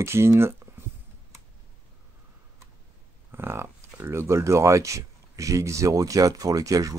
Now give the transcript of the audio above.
Kin. Voilà, le Goldorak GX04 pour lequel je vous